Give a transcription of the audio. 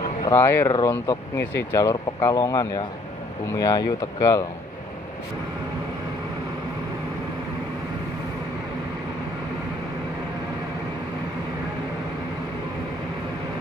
Terakhir untuk ngisi jalur Pekalongan ya, Bumiayu Tegal.